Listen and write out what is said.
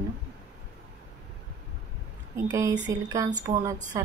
ఇంకా ఈ silicon spoon వచ్చేసరికి.